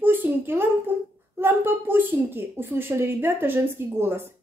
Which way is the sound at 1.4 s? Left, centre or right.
Right.